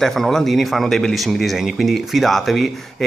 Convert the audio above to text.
Stefano Landini fanno dei bellissimi disegni, quindi fidatevi.